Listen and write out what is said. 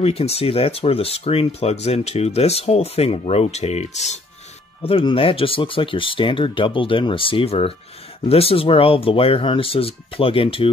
We can see that's where the screen plugs into. This whole thing rotates. Other than that, just looks like your standard double DIN receiver. This is where all of the wire harnesses plug into.